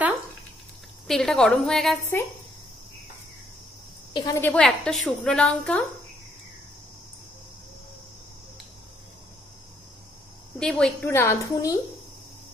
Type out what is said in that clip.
তেলটা গরম হয়ে গেছে, এখানে দেব একটা শুকনো লঙ্কা, দেব একটু রাঁধুনি।